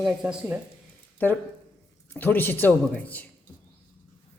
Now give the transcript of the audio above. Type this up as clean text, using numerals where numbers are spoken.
बघायचं असलं तर थोडीशी चव बघायची.